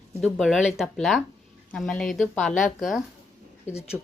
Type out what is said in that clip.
ಇದು ಬೆಳ್ಳುಳ್ಳಿ ತಪ್ಪಲ, ಆಮೇಲೆ ಇದು ಪಾಲಕ್, ಇದು.